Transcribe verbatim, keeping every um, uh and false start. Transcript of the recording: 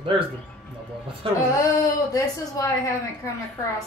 There's the nub. I thought it was Oh, this is why I haven't come across.